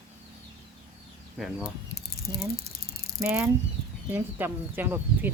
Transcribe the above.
แม่นบ่ แม่น แม่นยังสิจำเสียงรถพี่